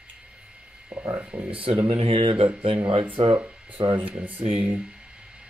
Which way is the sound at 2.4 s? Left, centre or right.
Right.